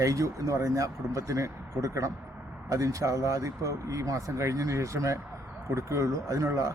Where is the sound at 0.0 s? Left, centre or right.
Right.